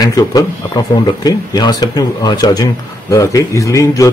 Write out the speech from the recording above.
के ऊपर अपना फोन रख के यहाँ से अपनी चार्जिंग लगा के इजिली जो।